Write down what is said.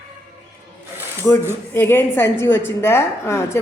Good. Again సంచి వచ్చిందా?